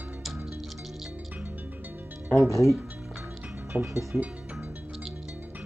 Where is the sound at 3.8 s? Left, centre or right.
Right.